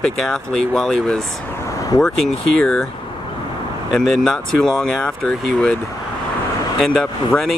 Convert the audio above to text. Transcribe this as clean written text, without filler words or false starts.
Athlete while he was working here, and then not too long after he would end up renting.